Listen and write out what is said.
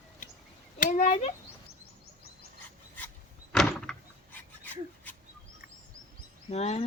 ఏంటంటే?